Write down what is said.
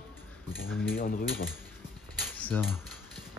Wir brauchen Neonröhre. So.